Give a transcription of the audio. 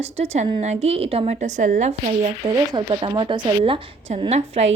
ಅಷ್ಟು ಚೆನ್ನಾಗಿ ಈ ಟೊಮೆಟೊಸ್ ಎಲ್ಲ ಫ್ರೈ ಆಗ್ತಾಯಿದೆ. ಸ್ವಲ್ಪ ಟೊಮೆಟೊಸ್ ಎಲ್ಲ ಚೆನ್ನಾಗಿ ಫ್ರೈ.